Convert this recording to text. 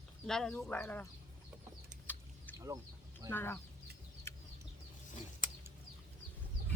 ได้แล้วลูกได้แล้ว เอาลง ได้แล้ว.